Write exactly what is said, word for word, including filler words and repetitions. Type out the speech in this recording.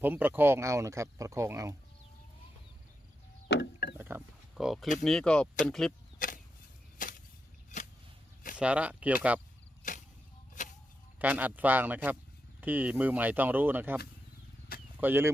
ผมประคองเอานะครับ ประคองเอา นะครับ ก็คลิปนี้ก็เป็นคลิป สาระเกี่ยวกับ การอัดฟางนะครับ ที่มือใหม่ต้องรู้นะครับ ก็อย่าลืม